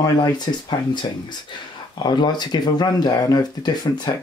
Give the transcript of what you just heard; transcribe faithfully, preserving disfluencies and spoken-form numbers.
My latest paintings. I'd like to give a rundown of the different techniques.